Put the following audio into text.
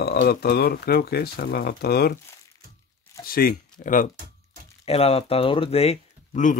Adaptador, creo que es el adaptador. Sí, el adaptador de Bluetooth.